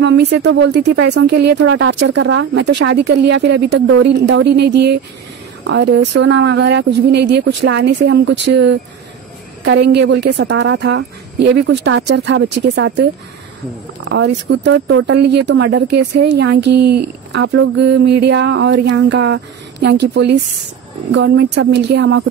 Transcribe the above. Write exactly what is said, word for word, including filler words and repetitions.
Mummy से तो बोलती थी पैसों के लिए थोड़ा टार्चर कर रहा, मैं तो शादी कर लिया, फिर अभी तक डोरी दौरी नहीं दिए और सोना वगैरह कुछ भी नहीं दिए, कुछ लाने से हम कुछ करेंगे बोल के सता रहा था। ये भी कुछ टार्चर था बच्ची के साथ। और इसको तो टोटल ये तो मर्डर केस है। यहाँ की आप लोग मीडिया और यहाँ का यहाँ की पुलिस गवर्नमेंट सब मिलके हमारे।